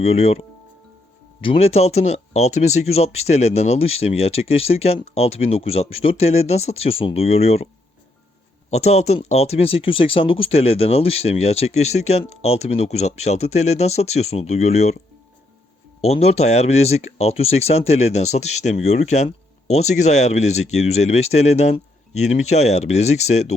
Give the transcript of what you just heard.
Görülüyor. Cumhuriyet altını 6860 TL'den alış işlemi gerçekleştirirken 6964 TL'den satışa sunulduğu görülüyor. Ata altın 6889 TL'den alış işlemi gerçekleştirirken 6966 TL'den satışa sunulduğu görülüyor. 14 ayar bilezik 680 TL'den satış işlemi görürken 18 ayar bilezik 755 TL'den, 22 ayar bilezik ise